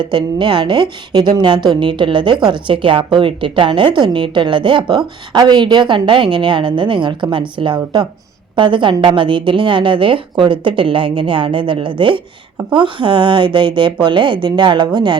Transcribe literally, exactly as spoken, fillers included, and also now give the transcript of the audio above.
തന്നെയാണ് ഇതും ഞാൻ തുന്നിയിട്ടുള്ളത്. കുറച്ച് ക്യാപ്പ് വിട്ടിട്ടാണ് തുന്നിയിട്ടുള്ളത്. അപ്പോൾ ആ വീഡിയോ കണ്ടാൽ എങ്ങനെയാണെന്ന് നിങ്ങൾക്ക് മനസ്സിലാവും കേട്ടോ. അപ്പോൾ അത് കണ്ടാൽ മതി. ഇതിൽ ഞാനത് കൊടുത്തിട്ടില്ല എങ്ങനെയാണ് എന്നുള്ളത്. അപ്പോൾ ഇത് ഇതേപോലെ ഇതിന്റെ അളവ് ഞാൻ.